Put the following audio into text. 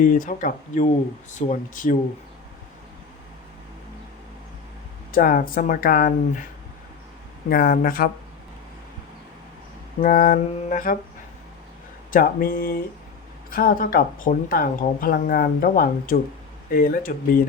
เท่ากับ U ส่วน Q จากสมการ งานนะครับ งานนะครับ จะมี ค่าเท่ากับผลต่างของพลังงานระหว่างจุด A และจุด B.